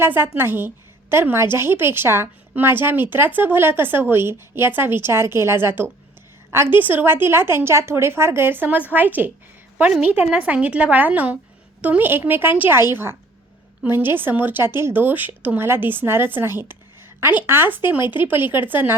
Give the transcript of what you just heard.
जात नाही, तर माझ्याहीपेक्षा माझ्या मित्राचं भलं कसं होईल याचा विचार केला जातो. अगदी सुरुवातीला त्यांच्यात थोडेफार गैरसमज व्हायचे, पण मी त्यांना सांगितलं, बाळांनो, तुम्ही एकमेकांची आई व्हा, म्हणजे समोरच्यातील दोष तुम्हाला दिसणारच नाहीत. आणि आज ते मैत्रीपलीकडचं.